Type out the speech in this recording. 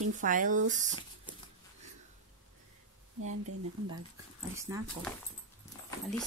Files. Yan, din akong bag. Alis na ako. Alis.